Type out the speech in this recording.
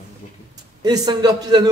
Et 5 d'or Pisano.